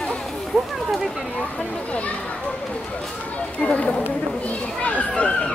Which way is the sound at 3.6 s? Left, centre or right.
Left.